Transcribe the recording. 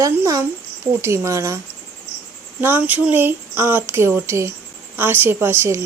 নাম পুটিমারা। নাম শুনেই আঁতকে ওঠে আশেপাশের।